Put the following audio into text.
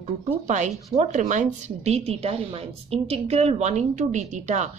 to 2 pi. What remains? D theta remains. Integral 1 into d theta.